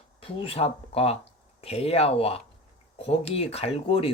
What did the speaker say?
부삽과 대야와 고기 갈고리.